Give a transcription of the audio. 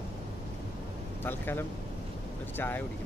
തൽക്കാലം ഒരു ചായ കുടിക്കണം.